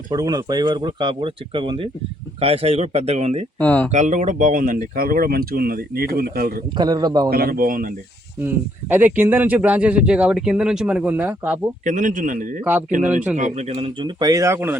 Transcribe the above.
పొడుగున్నది. పై వరకు కూడా కాపు కూడా చిక్కగా ఉంది. కాయ సైజు కూడా పెద్దగా ఉంది. కలర్ కూడా బాగుందండి. కలర్ కూడా మంచిగా ఉన్నది, నీట్గా ఉంది కలర్. కలర్ కూడా బాగుంది. కలర్ బాగుందండి. అయితే కింద నుంచి బ్రాంచెస్ వచ్చాయి కాబట్టి కింద నుంచి మనకు ఉందా కాపు? కింద నుంచి ఉందండి ఇది. కాపు కింద నుంచి ఉంది. కాపు కింద నుంచి ఉంది, పై దాకా ఉన్నదండి.